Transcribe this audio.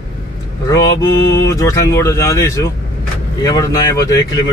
र अब जोरथाङबाट जाँदैछु, यहाँबाट नयाँ बजार 1 किलोमिटर।